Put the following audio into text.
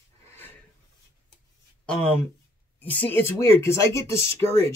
You see, it's weird because I get discouraged.